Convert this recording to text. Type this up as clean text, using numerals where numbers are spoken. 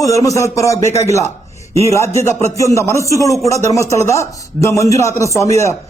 ಧರ್ಮಸ್ಥಳದ ಪರವಾಗಿ ಬೇಕಾಗಿಲ್ಲ. ಈ ರಾಜ್ಯದ ಪ್ರತಿಯೊಂದು ಮನಸ್ಸುಗಳು ಕೂಡ ಧರ್ಮಸ್ಥಳದ ಮಂಜುನಾಥನ ಸ್ವಾಮಿಯ.